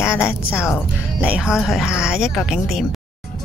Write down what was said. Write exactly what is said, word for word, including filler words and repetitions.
而家呢，就離開去下一個景點。